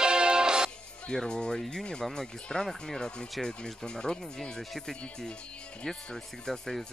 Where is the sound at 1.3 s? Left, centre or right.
Left.